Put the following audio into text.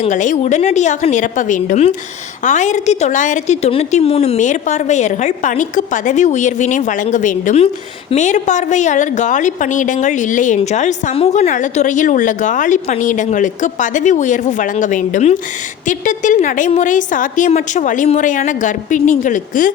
உடனடியாக நிரப்ப வேண்டும். 1993 மேற்பார்வையாளர்கள் பணிக்கு பதவி உயர்வினை வழங்க வேண்டும். மேற்பார்வையாளர் காலி பணியிடங்கள் இல்லை என்றால் சமூக நலத்துறையில் உள்ள காலி பணியிடங்களுக்கு பதவி உயர்வு வழங்க வேண்டும். திட்டத்தில் நடைமுறை சாத்தியமற்ற வழிமுறையான கர்ப்பிணிகளுக்கு.